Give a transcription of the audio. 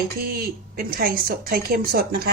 ที่เป็นไข่สดไข่เค็มสดนะคะ